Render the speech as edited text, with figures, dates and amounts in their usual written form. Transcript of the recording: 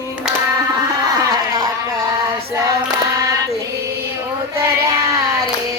આકાશમાંથી ઉતર્યા રે.